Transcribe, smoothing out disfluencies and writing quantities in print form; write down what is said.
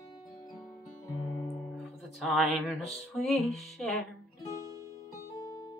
For the times we shared.